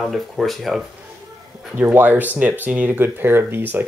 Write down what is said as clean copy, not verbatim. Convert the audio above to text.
Of course, you have your wire snips. You need a good pair of these like